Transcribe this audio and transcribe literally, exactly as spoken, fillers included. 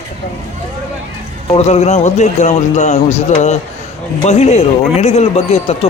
ತಾಲೂಕಿನ ಒದ್ದೆ ಗ್ರಾಮದಿಂದ ಆಗಮಿಸಿದ ಮಹಿಳೆಯರು ನಿಡಗಲ್ ಬಗ್ಗೆ ತತ್ವ.